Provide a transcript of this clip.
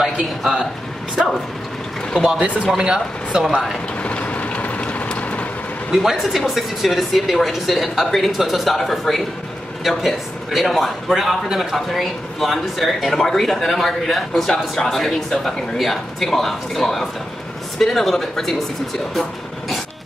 Viking stove. But while this is warming up, so am I. We went to table 62 to see if they were interested in upgrading to a tostada for free. They're pissed. They don't want it. We're gonna offer them a complimentary blonde dessert. And a margarita. And a margarita. Let's drop the straws. Okay. You're being so fucking rude. Yeah, take them all out. Take them all out. Spit in a little bit for table 62.